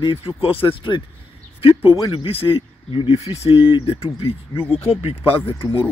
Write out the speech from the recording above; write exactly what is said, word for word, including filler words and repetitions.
If you concentrate, people when you be say you dey feel say they too big, you go come big pass them tomorrow.